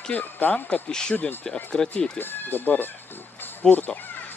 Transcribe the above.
Tam, kad išjudinti, atkratyti dabar purto.